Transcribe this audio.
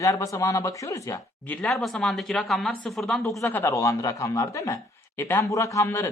Birler basamağına bakıyoruz ya. Birler basamağındaki rakamlar 0'dan 9'a kadar olan rakamlar değil mi? E ben bu rakamları